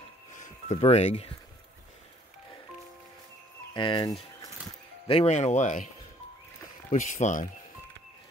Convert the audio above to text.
The brig. And they ran away, which is fine.